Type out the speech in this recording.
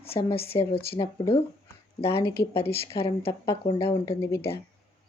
సమస్య వచ్చినప్పుడు దానికి పరిష్కారం తప్పకుండా ఉంటుంది బిడ్డ.